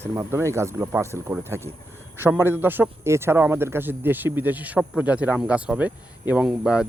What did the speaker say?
মাধ্যমে এই গাছগুলো পার্সেল করে থাকি। সম্মানিত দর্শক, এছাড়াও আমাদের কাছে দেশি বিদেশি সব প্রজাতির আম গাছ হবে এবং।